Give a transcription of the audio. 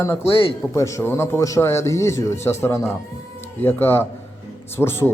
Клеїть, по-перше, вона повишає адгезію, ця сторона, яка з.